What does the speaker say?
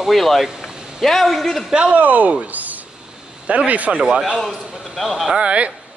We like. Yeah, we can do the bellows. That'll be fun to watch. Bellows to put the bellows. All right.